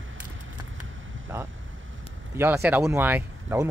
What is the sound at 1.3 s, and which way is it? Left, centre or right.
Speech, centre.